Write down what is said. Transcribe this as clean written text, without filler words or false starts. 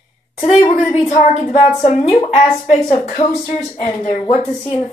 Today we're going to be talking about some new aspects of coasters and their what to see in the